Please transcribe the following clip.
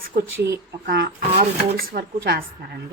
వచ్చి ఒక 6 హోల్స్ వరకు చేస్తున్నారండి.